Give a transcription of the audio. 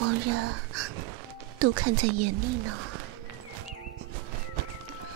人都看在眼里呢。